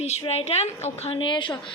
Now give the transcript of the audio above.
Fish ফ্রাইটা ওখানে।